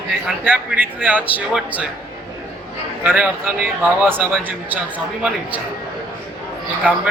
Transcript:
आणि त्या पिढीतले आज शेवटचे खऱ्या अर्थाने बाबासाहेबांचे विचार, स्वाभिमानी विचार एक.